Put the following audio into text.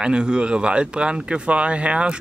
Eine höhere Waldbrandgefahr herrscht.